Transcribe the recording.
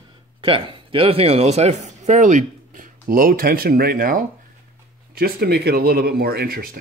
Okay, the other thing I notice, I have fairly low tension right now, just to make it a little bit more interesting.